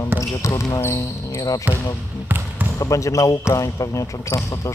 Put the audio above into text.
Będzie trudny i raczej no, to będzie nauka i pewnie często też.